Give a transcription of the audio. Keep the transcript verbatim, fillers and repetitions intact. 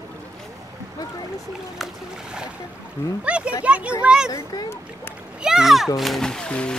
What grade is he going into? Second? Hmm? We can get you Second grade? Third grade? Yeah! He's going into.